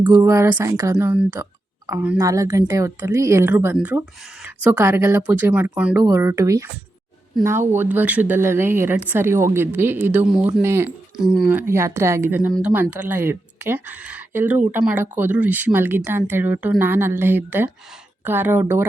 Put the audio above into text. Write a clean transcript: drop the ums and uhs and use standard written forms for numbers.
ಗುರುವಾರ ಸಾಯಂಕಾಲ ಒಂದು 4 ಗಂಟೆ ಹೊತ್ತಲ್ಲಿ ಎಲ್ಲರೂ ಬಂದರು. ಸೊ ಕಾರ್ಗೆಲ್ಲ ಪೂಜೆ ಮಾಡಿಕೊಂಡು ಹೊರಟ್ವಿ. ನಾವು ಹೋದ ವರ್ಷದಲ್ಲೇ 2 ಸಾರಿ ಹೋಗಿದ್ವಿ. ಇದು ಮೂರನೇ ಯಾತ್ರೆ ಆಗಿದೆ ನಮ್ಮದು ಮಂತ್ರಾಲಯಕ್ಕೆ. ಎಲ್ಲರೂ ಊಟ ಮಾಡೋಕ್ಕೆ ಹೋದರು. ರಿಷಿ ಮಲಗಿದ್ದ ಅಂತ ಹೇಳ್ಬಿಟ್ಟು ನಾನು ಅಲ್ಲೇ ಇದ್ದೆ. Car door.